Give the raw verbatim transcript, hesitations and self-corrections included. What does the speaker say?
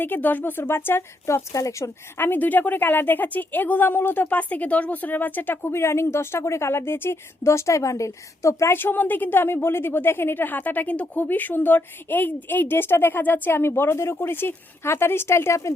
থেকে দশ বছর বাচ্চার টপস কালেকশন। আমি দুইটা করে কালার দেখাচ্ছি। এগুলা মূলত পাঁচ থেকে দশ বছরের বাচ্চাটা খুবই রানিং। দশটা করে কালার দিয়েছি, দশটায় বান্ডেল। তো প্রাইস সম্বন্ধে কিন্তু আমি বলে দিব। দেখেন, এটার হাতাটা কিন্তু খুবই সুন্দর। এই এই ড্রেসটা দেখা যাচ্ছে, আমি বড়দেরও করেছি। হাতার স্টাইলটা আপনি।